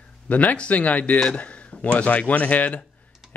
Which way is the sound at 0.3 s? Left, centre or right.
Left.